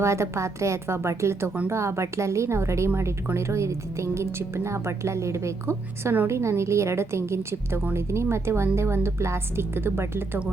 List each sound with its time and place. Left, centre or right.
0.0 s a woman's voice: right